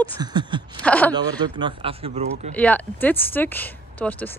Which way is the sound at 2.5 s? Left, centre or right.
Centre.